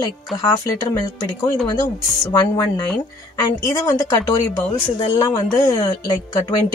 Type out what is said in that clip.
Like half litre milk பிடிக்கும். இது வந்து 119. அண்ட் இது வந்து கட்டோரி பவுல்ஸ். இதெல்லாம் வந்து லைக் 20.